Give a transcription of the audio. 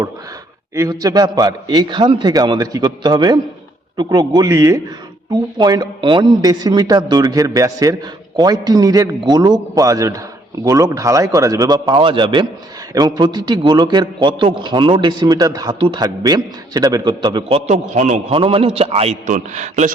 এই হচ্ছে ব্যাপার। এখান থেকে আমাদের কি করতে হবে? টুকরো গলিয়ে 2.1 ডেসিমিটার দৈর্ঘ্যের ব্যাসের কয়টি নিরেট গোলক পাওয়া যাবে, গোলক ঢালাই করা যাবে বা পাওয়া যাবে এবং প্রতিটি গোলকের কত ঘন ডেসিমিটার ধাতু থাকবে সেটা বের করতে হবে। কত ঘন, ঘন মানে হচ্ছে আয়তন। তাহলে।